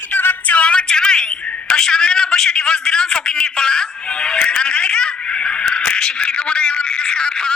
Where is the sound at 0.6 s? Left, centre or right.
Left.